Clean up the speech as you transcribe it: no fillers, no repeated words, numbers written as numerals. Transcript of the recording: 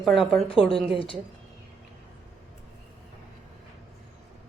पण आपण फोडून घ्यायचे.